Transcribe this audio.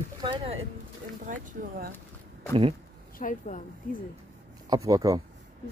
Meiner im Dreitürer. Mhm. Schaltwagen, Diesel. Abwracker.